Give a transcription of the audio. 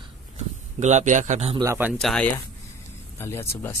Gelap ya karena melawan cahaya. Kita lihat sebelah.